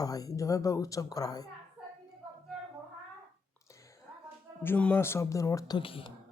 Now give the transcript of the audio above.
হয়, জবাই বা উৎসব করা হয়। জুম্মা শব্দের অর্থ কী?